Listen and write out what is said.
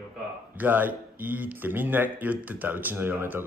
がいいってみんな言ってた、うちの嫁とか。